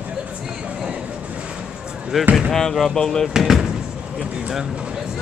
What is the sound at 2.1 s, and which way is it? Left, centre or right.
Speech, centre.